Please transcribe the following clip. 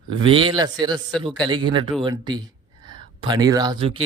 వేల శిరస్సులు కలిగినటువంటి ఫణిరాజుకే.